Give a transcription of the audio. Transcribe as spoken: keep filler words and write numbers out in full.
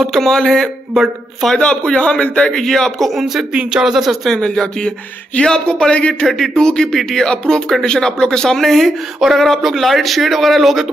कमाल है, बट फ़ायदा आपको यहाँ मिलता है कि ये आपको उनसे तीन चार हज़ार सस्ते में मिल जाती है। ये आपको पड़ेगी थर्टी टू की P T A, approve condition आप लोग के सामने ही। और अगर आप लोग लाइट शेड वगैरह लोगे तो।